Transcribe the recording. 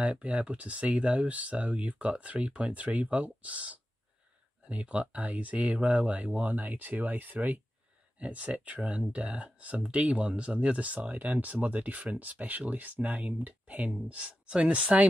Be able to see those. So you've got 3.3 volts, and you've got A0, A1, A2, A3, etc., and some D1s on the other side, and some other different specialist named pins. So in the same